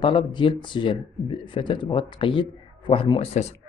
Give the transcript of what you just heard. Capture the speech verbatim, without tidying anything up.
طلب ديال التسجيل، فتاة بغات تقيد في واحد المؤسسة.